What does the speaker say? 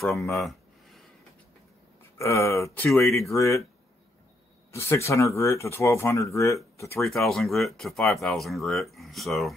From 280 grit to 600 grit to 1200 grit to 3000 grit to 5000 grit. So.